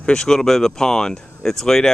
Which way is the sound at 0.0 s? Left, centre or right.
Centre.